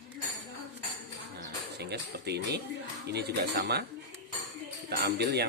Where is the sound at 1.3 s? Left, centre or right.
Right.